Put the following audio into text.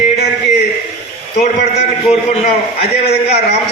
చేయడానికి తోడ్పడతారని కోరుకుంటున్నాం. అదేవిధంగా.